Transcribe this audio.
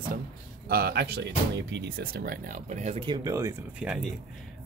Actually, it's only a PD system right now, but it has the capabilities of a PID.